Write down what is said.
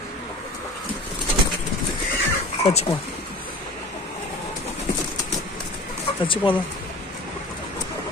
Sen çıkma. Sen çıkma lan.